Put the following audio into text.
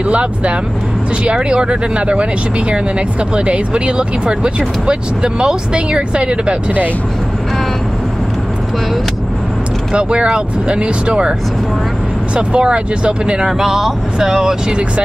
Loves them. So she already ordered another one. It should be here in the next couple of days. What are you looking for? What's the most thing you're excited about today? Clothes. But where else? A new store. Sephora. Sephora just opened in our mall, so she's excited.